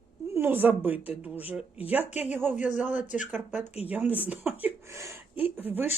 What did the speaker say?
Ну, забите дуже. Як я його в'язала, ті шкарпетки, я не знаю. І вийшло.